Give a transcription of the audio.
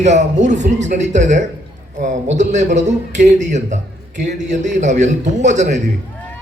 ಈಗ ಮೂರು ಫಿಲ್ಮ್ಸ್ ನಡೀತಾ ಇದೆ. ಮೊದಲನೇ ಬರೋದು KD ಅಂತ. KDಯಲ್ಲಿ ನಾವು ಎಲ್ಲಿ ತುಂಬ ಜನ ಇದ್ದೀವಿ.